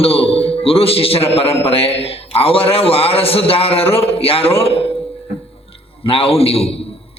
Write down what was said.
ಗುರು ಶಿಷ್ಯರ ಪರಂಪರೆ. ಅವರ ವಾರಸುದಾರರು ಯಾರು? ನಾವು, ನೀವು.